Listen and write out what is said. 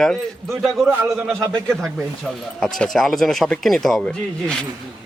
দুইটা গরু আলোচনা সাপেক্ষে থাকবে ইনশাল্লাহ। আচ্ছা আচ্ছা, আলোচনা সাপেক্ষে নিতে হবে। জি জি জি জি।